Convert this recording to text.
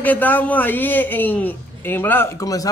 Que estábamos allí en Bravo, comenzamos.